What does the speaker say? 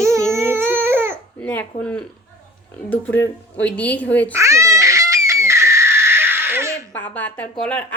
খেয়ে নিয়েছি। এখন দুপুরের ওই দিয়েই হয়ে চলে যাবে। ওরে বাবা, তার গলার।